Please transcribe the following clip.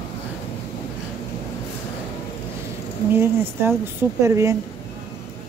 Miren, está súper bien.